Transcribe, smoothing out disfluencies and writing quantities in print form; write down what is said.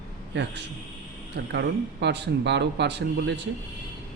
100। তার কারণ পার্সেন্ট 12% বলেছে।